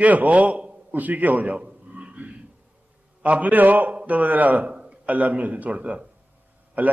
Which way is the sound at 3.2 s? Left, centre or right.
Right.